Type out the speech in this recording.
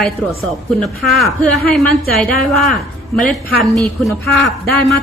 ตรวจสอบคุณภาพ เพื่อให้มั่นใจได้ว่าเมล็ดพันธุ์มีคุณภาพได้มา